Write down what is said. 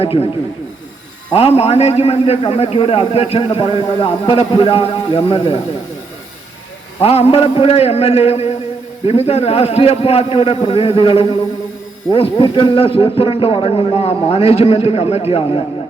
കമ്മിറ്റിയുണ്ട്. ആ മാനേജ്മെന്റ് കമ്മിറ്റിയുടെ അധ്യക്ഷൻ എന്ന് പറയുന്നത് അമ്പലപ്പുഴ MLA ആണ്. ആ അമ്പലപ്പുഴ MLAയും വിവിധ രാഷ്ട്രീയ പാർട്ടിയുടെ പ്രതിനിധികളും ഹോസ്പിറ്റലിലെ സൂപ്രണ്ടും അടങ്ങുന്ന ആ മാനേജ്മെന്റ് കമ്മിറ്റിയാണ്.